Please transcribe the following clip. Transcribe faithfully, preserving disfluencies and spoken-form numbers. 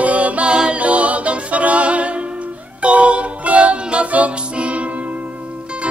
Mal und Freund und Fuchsen.